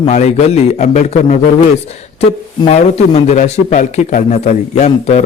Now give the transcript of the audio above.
माळी गल्ली, आंबेडकर नगर वेस ते मारुती मंदिराशी पालखी काढण्यात आली. यानंतर.